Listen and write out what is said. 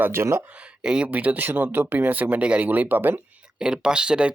জন্য এই ভিডিওতে শুধুমাত্র প্রিমিয়াম সেগমেন্টের গাড়িগুলোই পাবেন। এর পাশে যেটা।